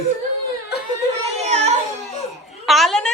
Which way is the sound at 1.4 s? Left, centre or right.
Right.